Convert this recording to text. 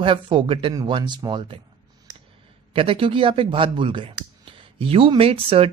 Have forgotten one small thing. कहता है क्योंकि आप एक बात भूल गए। You made certain.